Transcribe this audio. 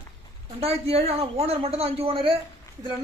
2007. ஆனால் ஓனர் மட்டும் தான் அஞ்சு ஓனரு. இதில்.